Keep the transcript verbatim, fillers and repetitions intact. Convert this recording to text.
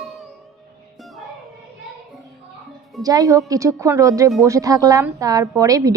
যাই হোক, কিছুক্ষণ রোদ্রে বসে থাকলাম, তারপরে ভিডিও।